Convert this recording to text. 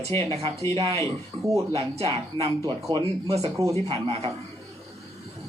เชษฐ์นะครับที่ได้พูดหลังจากนำตรวจค้นเมื่อสักครู่ที่ผ่านมาครับ